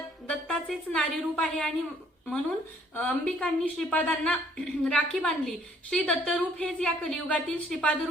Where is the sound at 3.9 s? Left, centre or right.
Left.